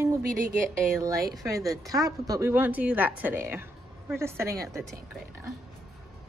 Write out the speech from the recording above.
Will be to get a light for the top, but we won't do that today. We're just setting up the tank right now.